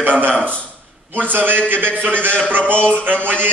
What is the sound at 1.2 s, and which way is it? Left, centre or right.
A man's voice, right.